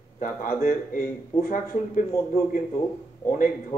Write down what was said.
তাদের এই পোশাক শিল্পের মধ্যেও কিন্তু অনেক।